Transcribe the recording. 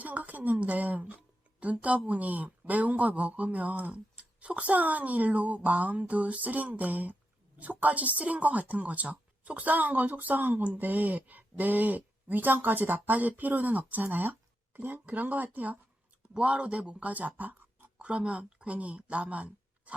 생각했는데 눈 떠보니 매운 걸 먹으면 속상한 일로 마음도 쓰린데 속까지 쓰린 것 같은 거죠. 속상한 건 속상한 건데 내 위장까지 나빠질 필요는 없잖아요. 그냥 그런 것 같아요. 뭐하러 내 몸까지 아파? 그러면 괜히 나만.